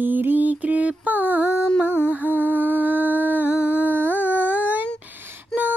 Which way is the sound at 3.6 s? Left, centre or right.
Right.